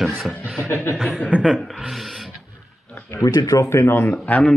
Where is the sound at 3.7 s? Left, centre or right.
Left.